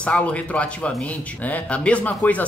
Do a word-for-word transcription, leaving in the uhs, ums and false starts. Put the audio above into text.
Retroativamente, né? A mesma coisa.